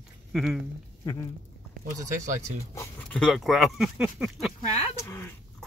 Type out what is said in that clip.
What's it taste like to you? Tastes like crab. Like crab?